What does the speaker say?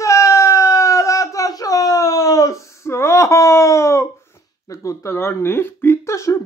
Schuss! Oh! Na gut, dann halt nicht. Bitteschön.